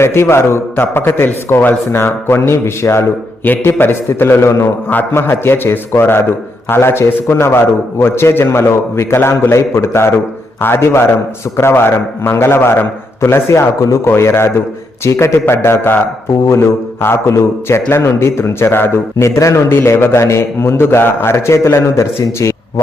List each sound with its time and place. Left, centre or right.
0.0 s a man's voice: left
4.9 s a man's voice: left